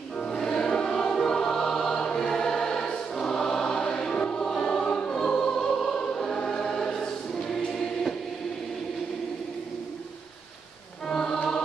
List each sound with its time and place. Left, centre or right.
0.4 s choir: centre
11.1 s music: centre